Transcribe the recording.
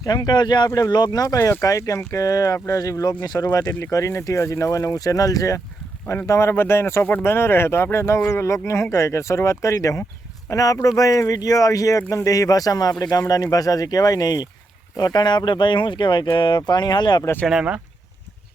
કેમ કે હજી આપણે વ્લોગ ન કહી શકાય, કેમ કે આપણે હજી વ્લોગની શરૂઆત એટલી કરી નથી, હજી નવું નવું ચેનલ છે અને તમારા બધા એનો સપોર્ટ બન્યો રહે તો આપણે નવું વ્લોગની શું કહે કે શરૂઆત કરી દે હું. અને આપણો ભાઈ વિડીયો આવી છે એકદમ દેહી ભાષામાં, આપણે ગામડાની ભાષા જે કહેવાય ને એ. તો અટાણે આપણે ભાઈ શું કહેવાય કે પાણી હાલે આપણે શેણામાં.